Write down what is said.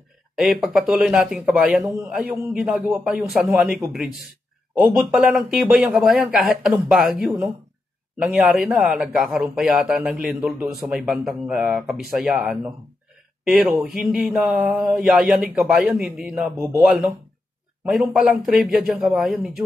Eh, pagpatuloy natin, kabayan, yung ginagawa pa yung San Juanico Bridge. Ubod pala ng tibay yung kabayan kahit anong bagyo, no? Nangyari na, nagkakaroon pa yata ng lindol doon sa may bandang Kabisayaan, no? Pero hindi na yayanig, kabayan, hindi na bubuwal, no? Mayroon palang trivia dyan, kabayan, medyo.